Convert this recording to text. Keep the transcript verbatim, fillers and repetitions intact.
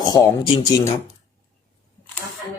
ของจริง ๆ ครับ เอาพัน